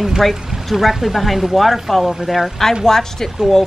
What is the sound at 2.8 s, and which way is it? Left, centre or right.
Speech, centre.